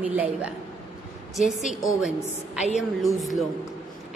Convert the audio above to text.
મિલાવ્યા. Jesse Owens, "I am Luz Long."